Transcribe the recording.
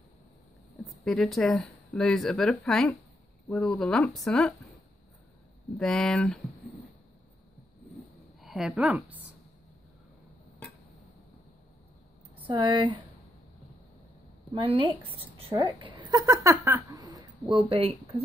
It's better to lose a bit of paint with all the lumps in it than have lumps. So my next trick will be, because